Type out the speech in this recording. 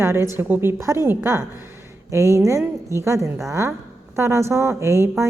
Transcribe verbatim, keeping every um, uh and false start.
R의 제곱이 팔이니까 A는 이가 된다. 따라서 A.